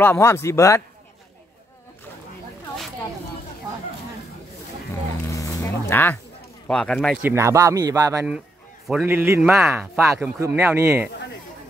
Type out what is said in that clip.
ล้อมห้อมสีเบิด นะ พ้อกันใหม่คลิปหน้า บ่าวมีว่ามันฝนลิ่นๆ มา ฟ้าครึมๆ แนวนี้